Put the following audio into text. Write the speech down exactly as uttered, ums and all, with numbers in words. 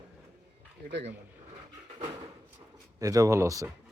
এটা কেমন? এটা ভালো আছে।